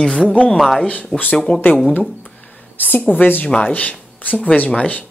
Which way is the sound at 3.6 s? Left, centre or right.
Left.